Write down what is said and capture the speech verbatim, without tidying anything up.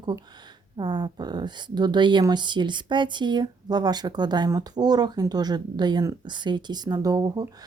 Додаємо сіль, спеції, в лаваш викладаємо творог, він теж дає ситість надовго.